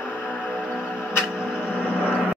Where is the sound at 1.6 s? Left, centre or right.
Right.